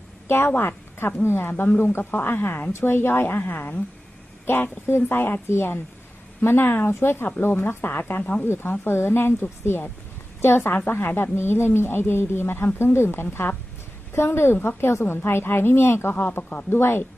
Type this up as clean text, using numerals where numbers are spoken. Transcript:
แก้หวัด ขับเหงื่อ บำรุงกระเพาะอาหาร ช่วยย่อยอาหาร แก้คลื่นไส้อาเจียน มะนาวช่วยขับลมรักษาอาการท้องอืดท้องเฟ้อแน่นจุกเสียด เจอสามสหายแบบนี้เลยมีไอเดียดีๆมาทำเครื่องดื่มกันครับ เครื่องดื่มค็อกเทลสมุนไพรไทยไม่มีแอลกอฮอล์ประกอบด้วย